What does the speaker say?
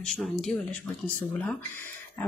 شنو عندي وعلاش بغيت نسولها.